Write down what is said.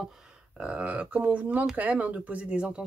Comme on vous demande quand même hein, de poser des intentions.